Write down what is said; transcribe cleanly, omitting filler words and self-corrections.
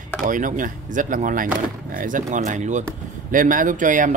Bo inox như này, rất là ngon lành luôn. Đấy, rất ngon lành luôn. Lên mã giúp cho em.